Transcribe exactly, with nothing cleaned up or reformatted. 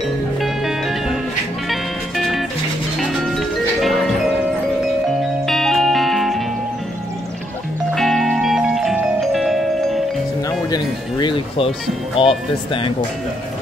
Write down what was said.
So now we're getting really close. Oh, this is the angle.